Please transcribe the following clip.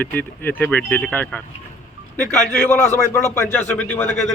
येथे भेट दिली, काय कारण? नाही, कालच्या मला असं माहीत पडलं पंचायत समितीमध्ये काहीतरी.